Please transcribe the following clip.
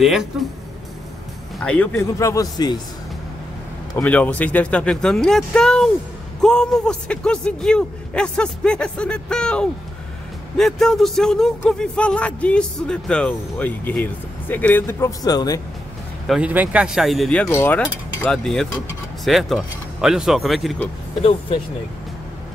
Certo? Aí eu pergunto pra vocês, ou melhor, vocês devem estar perguntando: Netão, como você conseguiu essas peças, Netão? Netão do céu, eu nunca ouvi falar disso, Netão. Oi, guerreiros, segredo de profissão, né? Então a gente vai encaixar ele ali agora, lá dentro, certo? Ó, olha só como é que ele... Cadê o Fastneg?